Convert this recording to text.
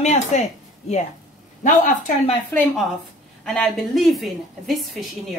Me I say, yeah. Now I've turned my flame off and I'll be leaving this fish in here.